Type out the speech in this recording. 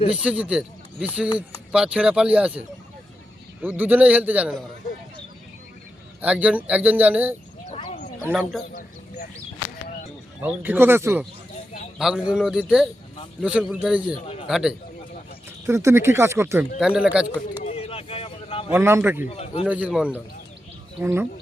বিশ্বজিৎ পা ছেঁড়া পালিয়ে আছে। ও দুজনেই হেলতে জানে না ওরা। একজন একজন জানে, ওর নামটা। কি কোথায় ছিল? ভাগীরথী নদীতে, লসুনপুর ব্যারেজে ঘাটে। তিনি কি কাজ করতেন? প্যান্ডেলে কাজ করতো। ওর নামটা কি? ইন্দ্রজিৎ মণ্ডল। ওর নাম?